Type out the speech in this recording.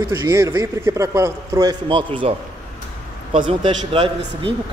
Muito dinheiro, vem aqui para 4F Motors, ó. Fazer um test drive nesse lindo